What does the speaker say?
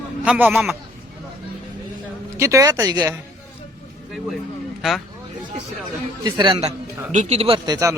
थांबवा मामा. किती वेळ येतात ग? हा, तिसऱ्यांदा. दूध किती भरतंय चालू?